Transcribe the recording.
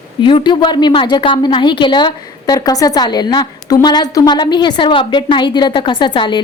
यूट्यूबवर मी माझं काम नाही केलं तर कसं चालेल ना? तुम्हाला तुम्हाला मी हे सर्व अपडेट नाही दिलं तर कसं चालेल?